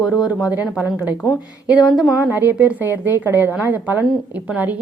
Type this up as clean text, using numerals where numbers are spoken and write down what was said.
ஒரு ஒரு மாதிரியான பலன் கிடைக்கும். இது வந்துமா நிறைய பேர் செய்கிறதே கிடையாது. ஆனால் இந்த பலன் இப்போ நிறைய.